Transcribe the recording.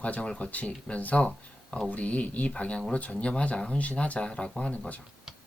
과정을 거치면서 우리 이 방향으로 전념하자, 헌신하자라고 하는 거죠.